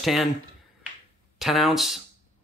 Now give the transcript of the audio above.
Tan, 10 ounce.